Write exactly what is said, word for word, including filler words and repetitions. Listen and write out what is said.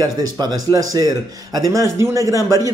De espadas láser, además de una gran variedad.